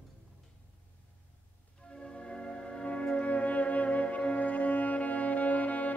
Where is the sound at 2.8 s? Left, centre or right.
Left.